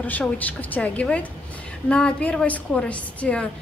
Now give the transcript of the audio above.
Хорошо вытяжка втягивает. На первой скорости.